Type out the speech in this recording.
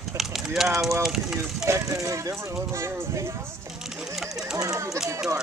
Yeah, well, can you expect anything different living here with me? I want to see the guitar.